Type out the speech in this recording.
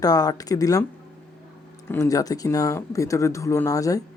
আটকে দিলাম যাতে কিনা ভেতরে ধুলো না যায়।